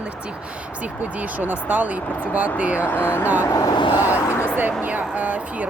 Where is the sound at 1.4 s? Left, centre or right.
Right.